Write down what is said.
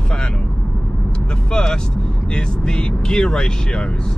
Fan of. The first is the gear ratios.